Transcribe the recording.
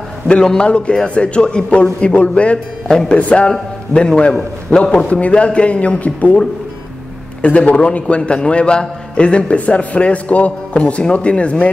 de lo malo que hayas hecho y volver a empezar de nuevo. La oportunidad que hay en Yom Kippur es de borrón y cuenta nueva, es de empezar fresco, como si no tienes mérito.